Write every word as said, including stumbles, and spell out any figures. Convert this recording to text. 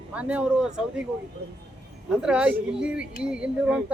ಮೊನ್ನೆ ಅವರು ಸೌದಿಗೆ ಹೋಗಿದ್ರು. ಅಂದ್ರೆ ಇಲ್ಲಿ ಈ ಇಲ್ಲಿರುವಂಥ.